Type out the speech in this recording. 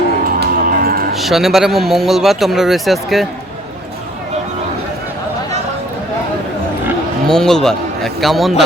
শনিবার এবং মঙ্গলবার। তোমরা রয়েছে আজকে মঙ্গলবার। কেমন দাম?